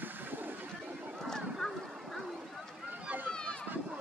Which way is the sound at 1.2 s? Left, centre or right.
Centre.